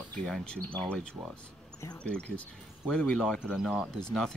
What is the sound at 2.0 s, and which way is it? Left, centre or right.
Speech, left.